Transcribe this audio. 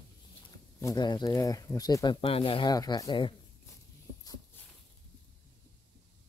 Okay, see there. We'll see if I can find that house right there.